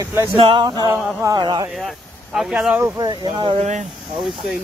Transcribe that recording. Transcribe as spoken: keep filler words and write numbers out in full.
Pleasant. No, no, I'm all right, yeah. I'll get over it, you know what I mean? I always say.